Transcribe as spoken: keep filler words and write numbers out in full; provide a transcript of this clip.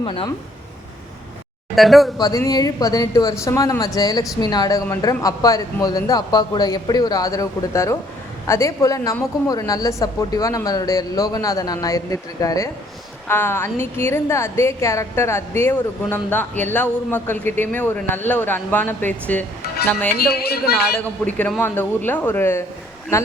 திருமணம். கிட்டத்தட்ட ஒரு பதினேழு பதினெட்டு வருஷமாக நம்ம ஜெயலக்ஷ்மி நாடக மன்றம் அப்பா இருக்கும்போதுலேருந்து அப்பா கூட எப்படி ஒரு ஆதரவு கொடுத்தாரோ அதே போல் நமக்கும் ஒரு நல்ல சப்போர்ட்டிவாக நம்மளுடைய லோகநாதன் அண்ணா இருந்துகிட்ருக்காரு. அன்னைக்கு இருந்த அதே கேரக்டர், அதே ஒரு குணம் தான் எல்லா ஊர் மக்கள்கிட்டேயுமே ஒரு நல்ல ஒரு அன்பான பேச்சு. நம்ம எந்த ஊருக்கு நாடகம் பிடிக்கிறோமோ அந்த ஊரில் ஒரு நல்ல.